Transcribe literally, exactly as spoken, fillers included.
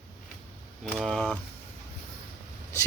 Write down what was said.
Mga.